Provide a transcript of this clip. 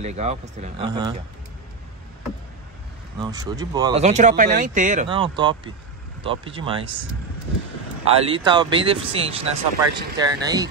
Legal, Castelhano. Ah, tá aqui, ó. Não, show de bola. Nós vamos tirar o painel inteiro. Não, top. Top demais. Ali tá bem deficiente nessa parte interna aí.